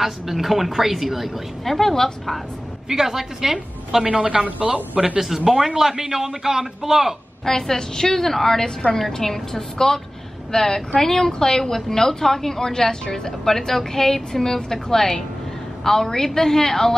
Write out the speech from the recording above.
Has been going crazy lately. Everybody loves pies. If you guys like this game, let me know in the comments below. But if this is boring, let me know in the comments below. Alright, it says choose an artist from your team to sculpt the cranium clay with no talking or gestures, but it's okay to move the clay. I'll read the hint.